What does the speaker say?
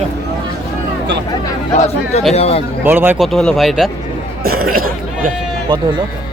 বড় ভাই, কত হলো ভাই এটা? যা, কত হলো?